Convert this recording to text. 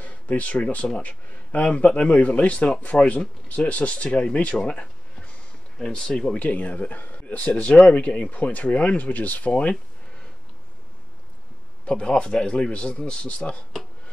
These three not so much. But they move at least, they're not frozen. So let's just stick a meter on it and see what we're getting out of it. Set to 0, we're getting 0.3 ohms, which is fine. Probably half of that is lead resistance and stuff.